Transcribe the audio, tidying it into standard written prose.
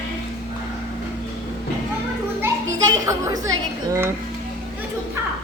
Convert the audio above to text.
너무 좋은데? 미장이가 벌써 깨끗. 응. 이거 좋다.